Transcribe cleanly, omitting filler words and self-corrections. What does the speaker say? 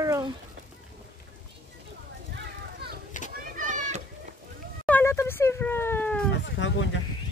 A lot of zebra. 마스크하고 이제.